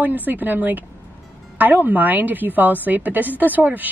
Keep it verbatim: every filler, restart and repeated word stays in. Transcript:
Falling asleep, and I'm like, I don't mind if you fall asleep, but this is the sort of